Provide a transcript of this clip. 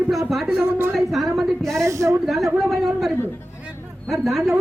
ఇప్పుడు ఆ పార్టీలో ఉన్న వాళ్ళు చాలా మంది టీఆర్ఎస్ లో ఉండి దాంట్లో కూడా పోయిన వాళ్ళు ఉన్నారు ఇప్పుడు. మరి దాంట్లో.